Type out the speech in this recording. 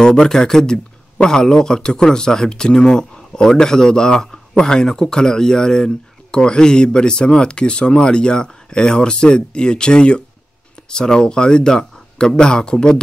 Tababarkaa kadib waxaa loo qabtay kulan saaxiibtinimo oo dhexdooda ah, waxayna ku kala ciyaareen kooxihii barisamaadkii Soomaaliya ee Horseed iyo Jeenyo. Sare u qaadidda gabdhaha kubadda.